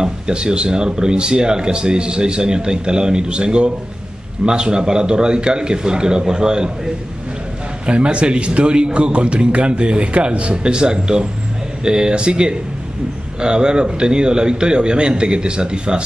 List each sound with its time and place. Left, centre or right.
0.0 s speech: centre
7.8 s speech: right